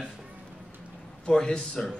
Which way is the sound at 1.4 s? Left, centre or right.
Left.